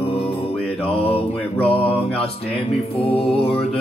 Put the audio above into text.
It all went wrong, I stand before the